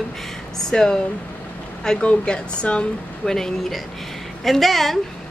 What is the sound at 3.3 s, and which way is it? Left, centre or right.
A woman's voice, centre.